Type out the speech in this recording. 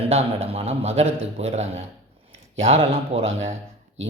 ரெண்டாம் இடமான மகரத்துக்கு போயிடுறாங்க. யாரெல்லாம் போகிறாங்க?